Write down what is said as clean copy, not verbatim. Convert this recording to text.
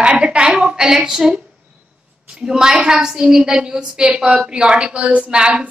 At the time of election, you might have seen in the newspaper, periodicals, magazines.